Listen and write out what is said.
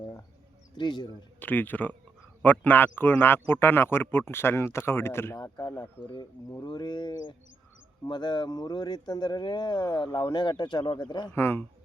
30 ರೀ. 30. ಒಟ್ಟು 4 4 ಪುಟ 4.5 ಫುಟ್ ಸಾಲಿನ ತನಕ ಹೊಡಿತೀರಿ. 4, 4.5, 3.5. 3.5 ಇತ್ತಂದ್ರೆ ರೀ ಲಾವಣ್ಯಾಗ ಅಟ್ಟ ಚಾಲು ಆಗತ್ತೆ ರೀ.